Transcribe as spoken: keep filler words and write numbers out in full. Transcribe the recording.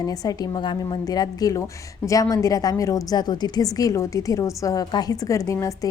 जाण्यासाठी मग आम्ही मंदिरात गेलो. ज्या मंदिरात आम्ही रोज जातो तिथेच गेलो. तिथे रोज काहीच गर्दी नसते.